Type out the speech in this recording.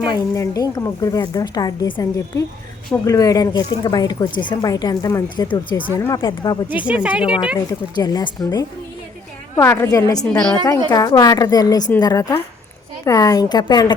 అయిందండి. ఇంకా ముగ్గులు వేద్దాం స్టార్ట్ చేసి అని చెప్పి ముగ్గులు వేయడానికి అయితే ఇంకా బయటకు వచ్చేసాం. బయట అంతా మంచిగా తుడిచేసాను. మా పెద్ద పాప వచ్చేసి మంచిగా వాటర్ అయితే కొంచెం జల్లేస్తుంది. వాటర్ జల్లేసిన తర్వాత ఇంకా పెండ.